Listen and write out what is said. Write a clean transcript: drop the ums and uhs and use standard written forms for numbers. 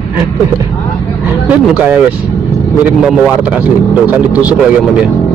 Lihat mukanya guys, mirip mama warteg asli. Tuh kan ditusuk lagi sama dia.